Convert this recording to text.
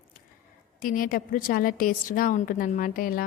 తినేటప్పుడు చాలా టేస్ట్గా ఉంటుందన్నమాట. ఇలా.